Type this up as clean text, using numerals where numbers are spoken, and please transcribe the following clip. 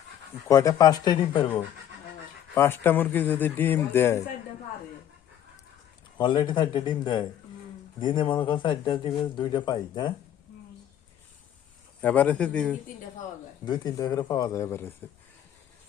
কয়টা? পাঁচটাই ডিম পারবো। পাঁচটা মুরগি যদি ডিম দেয়, অলরেডি চারটে ডিম দেয় দিনে, মনে করো চারটা ডিমে দুইটা পাই না এবারে। তিনটা পাওয়া যায়। দুই তিনটা করে পাওয়া যায় এবারে।